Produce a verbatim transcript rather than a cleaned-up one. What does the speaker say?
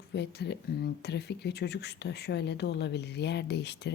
Ve tra- trafik ve çocuk şöyle de olabilir. Yer değiştir.